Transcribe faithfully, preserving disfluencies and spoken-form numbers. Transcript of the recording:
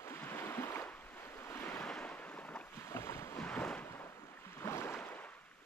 (no speech)